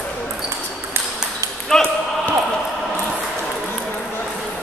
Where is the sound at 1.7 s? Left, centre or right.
Centre.